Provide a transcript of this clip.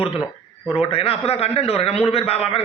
பொருத்தணும் ஒரு ஓட்டம். ஏன்னா அப்போ தான் கண்டென்ட் வரும். ஏன்னா 3 பேர் பாபா.